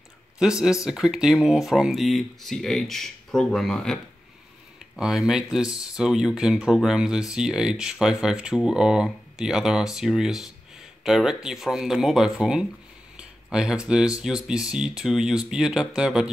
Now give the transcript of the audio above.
This is a quick demo from the CHProgrammer app. I made this so you can program the CH552 or the other series directly from the mobile phone. I have this USB-C to USB adapter, but